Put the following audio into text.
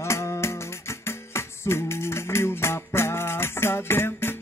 Sumiu na praça dentro.